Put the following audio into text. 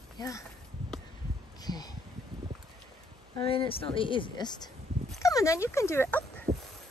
Yeah. Okay. I mean, it's not the easiest. Come on then, you can do it. Up.